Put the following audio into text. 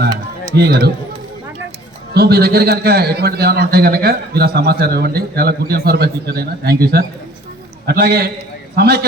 PA గారు. So మీ దగ్గర కనుక ఎటువంటిది ఏమైనా ఉంటే కనుక మీరు ఆ సమాచారం ఇవ్వండి. చాలా గుడ్ ఇన్ఫర్మేషన్ ఇచ్చారు. Thank you sir. అట్లాగే సమైక్య.